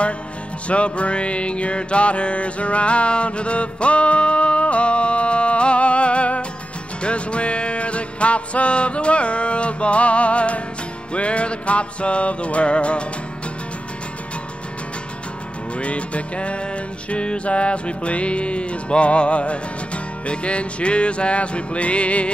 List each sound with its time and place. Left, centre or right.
0.7 s music: left
15.8 s music: left